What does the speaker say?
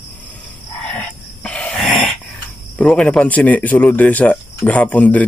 Pero wa kay napansin ni sulod diri sa gahapon diri.